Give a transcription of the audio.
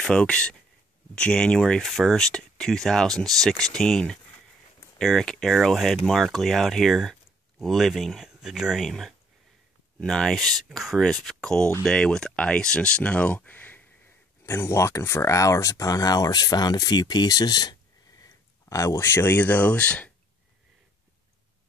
Folks, January 1st, 2016. Eric Arrowhead Markley out here living the dream. Nice, crisp, cold day with ice and snow. Been walking for hours upon hours, found a few pieces. I will show you those.